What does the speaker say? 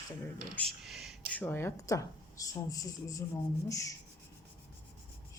Öyleymiş. Şu ayak da sonsuz uzun olmuş.